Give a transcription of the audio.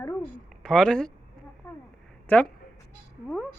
ફર ચમ.